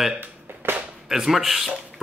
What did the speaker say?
As much